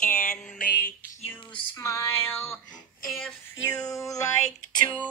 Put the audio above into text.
Can make you smile if you like to.